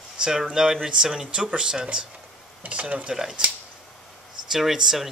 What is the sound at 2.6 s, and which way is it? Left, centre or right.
Speech, right.